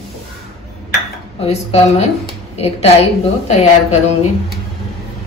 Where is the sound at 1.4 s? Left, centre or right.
Left.